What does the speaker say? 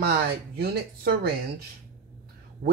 My unit syringe.